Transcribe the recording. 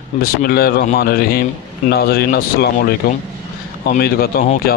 बिस्मिल्लाहिर्रहमानिर्रहीम। नाज़रीन अस्सलाम वालेकुम। उम्मीद करता हूँ कि।